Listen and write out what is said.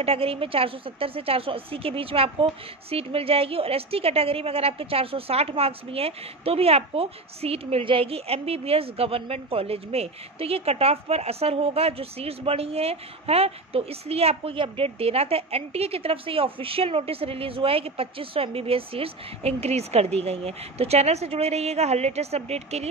Category में 470 से 480 के बीच में आपको सीट मिल जाएगी और एसटी कैटेगरी में अगर आपके 460 मार्क्स भी हैं तो भी आपको सीट मिल जाएगी MBBS government college में। तो ये कट ऑफ पर असर होगा जो सीट्स बढ़ी हैं, हाँ, तो इसलिए आपको ये अपडेट देना था। एनटीए की तरफ से ये official notice release हुआ है कि 2500 MBBS seats increase कर दी गई हैं। तो चैनल से जुड़े रहिएगा हर लेटेस्ट अपडेट के लिए।